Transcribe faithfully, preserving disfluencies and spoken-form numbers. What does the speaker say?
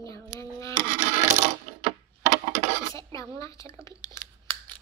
Nhỏ ngang ngang. Mình sẽ đóng lại cho nó bị.